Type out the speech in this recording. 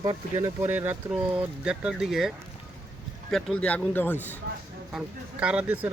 পর পিটানোর পরে রাত্র 1:30টার দিকে পেট্রোল দিয়ে আগুন দেওয়া হয়েছে। কারণ কারা দিয়েছে?